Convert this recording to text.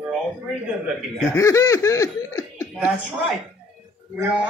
We're all three good-looking guys. That's right. We are.